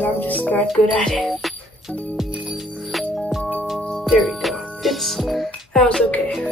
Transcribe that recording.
I'm just not good at it. There we go. That was okay.